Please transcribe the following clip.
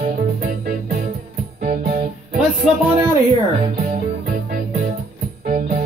Let's slip on out of here.